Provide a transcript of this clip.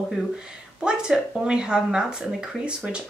Who like to only have mattes in the crease, which